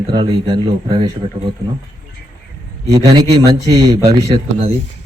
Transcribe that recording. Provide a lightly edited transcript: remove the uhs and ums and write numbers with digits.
యంత్రాలు ఈ గనిలో ప్రవేశపెట్టబోతున్నాం. ఈ గనికి మంచి భవిష్యత్తు ఉన్నది.